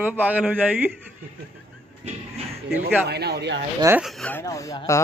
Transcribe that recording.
पागल हो जाएगी। इनका मुआयना हो रहा है। मुआयना हो रहा है।